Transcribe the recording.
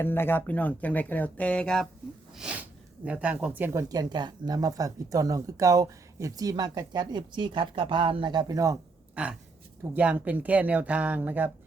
นะครับ พี่น้องจังใดก็แล้วแต่ครับ แนวทางของเซียนขอนแก่นกะนำมาฝากพี่ตอนน้องคือเก่า FC มากกระจัด FC ขัดกระพานนะครับ พี่น้องอ่ะทุกอย่างเป็นแค่แนวทางนะครับ